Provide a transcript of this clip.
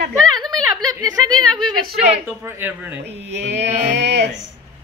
Wala na, may love life na siya. Di na wish yun. To forever na yun. Yes.